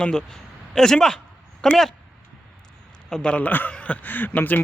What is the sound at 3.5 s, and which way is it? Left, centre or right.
A man's voice, left.